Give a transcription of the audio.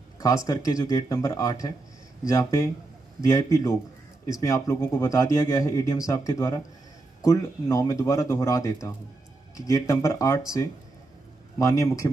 खास करके जो गेट नंबर 8 है जहाँ पे वीआईपी लोग, इसमें आप लोगों को बता दिया गया है एडीएम साहब के द्वारा कुल 9 में दोबारा दोहरा देता हूँ कि गेट नंबर 8 से माननीय मुख्यमंत्री।